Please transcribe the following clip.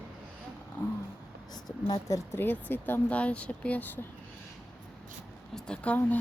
Метр 30 там далі пише. Ось така вона.